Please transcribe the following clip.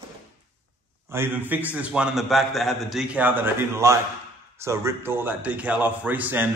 I even fixed this one in the back that had the decal that I didn't like. So I ripped all that decal off, resanded